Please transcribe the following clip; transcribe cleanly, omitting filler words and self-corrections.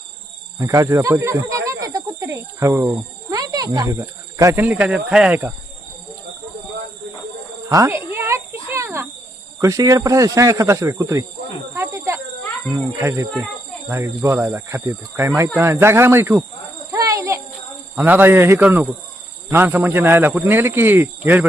आणि काय तुझ्या पद्धत? चपला सुद्धा नेते तर कुत्रे. हो. माहितीये का? काय त्यांनी काय त्यात खाय आहे का? हा. हे आहेत की शेंगा. कशी येड पठाय, शेंगा खात असेल कुत्री. खाते तर. खायचे ते लागेल बोलायला, खाते ते काय माहित नाही. जा घरामध्ये ठेवू. ठेवायले. आणि आता हे करू नको. माणसं म्हणजे नाही आला कुठे निघाले की येड.